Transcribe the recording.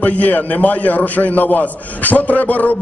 Є, немає грошей на вас. Що треба робити?